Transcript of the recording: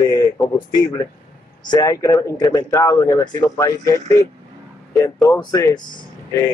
De combustible se ha incrementado en el vecino país de Haití. Y entonces,